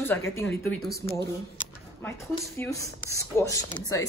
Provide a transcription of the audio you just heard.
Shoes are getting a little bit too small though. My toes feels squashed inside.